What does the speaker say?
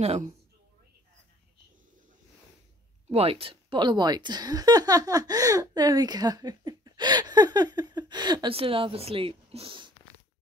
No. White. Bottle of white. There we go. I'm still half asleep.